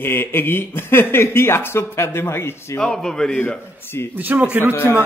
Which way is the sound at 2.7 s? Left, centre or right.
Centre.